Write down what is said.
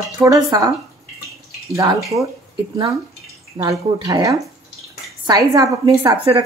थोड़ा सा दाल को, इतना दाल को उठाया। साइज आप अपने हिसाब से रख।